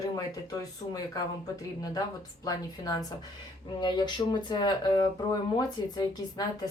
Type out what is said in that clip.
Отримаєте тої суми, яка вам потрібна, да, от в плані фінансів. Якщо ми це про емоції, це якісь, знаєте,